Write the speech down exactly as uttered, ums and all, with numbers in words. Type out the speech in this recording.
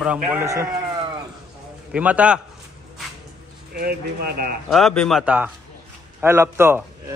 રામ બોલે છે. ભીમાતા, એ ભીમાતા, હા ભીમાતા, હે લપતો.